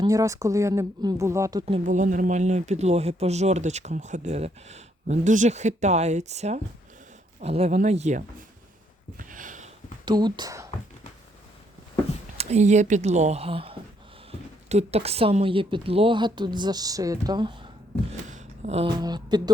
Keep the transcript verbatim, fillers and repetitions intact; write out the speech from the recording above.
Ні раз, коли я не була, тут не було нормальної підлоги, по жордочкам ходили. Дуже хитається, але вона є. Тут є підлога. Тут так само є підлога, тут зашито. Е, Під.